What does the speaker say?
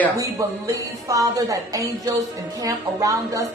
We believe, Father, that angels encamp around us.